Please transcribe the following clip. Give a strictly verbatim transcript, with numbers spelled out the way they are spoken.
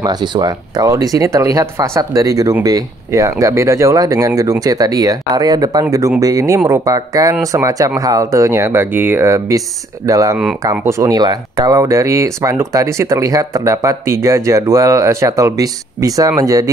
Mahasiswa. Kalau di sini terlihat fasad dari gedung B, ya nggak beda jauh lah dengan gedung C tadi ya. Area depan gedung B ini merupakan semacam haltenya bagi eh, bis dalam kampus Unila. Kalau dari spanduk tadi sih terlihat terdapat tiga jadwal eh, shuttle bis bisa menjadi